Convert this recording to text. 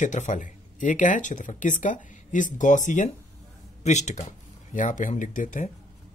क्षेत्रफल है। ए क्या है? क्षेत्रफल। किसका? इस गॉसियन पृष्ठ का। यहां पे हम लिख देते हैं।